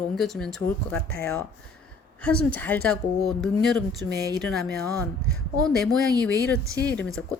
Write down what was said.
옮겨주면 좋을 것 같아요. 한숨 잘 자고 늦여름쯤에 일어나면 내 모양이 왜 이렇지? 이러면서 꽃.